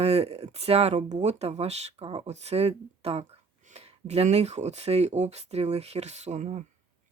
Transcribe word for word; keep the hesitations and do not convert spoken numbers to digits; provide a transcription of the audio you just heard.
Ця робота важка. Оце так. Для них оцей обстріли Херсона.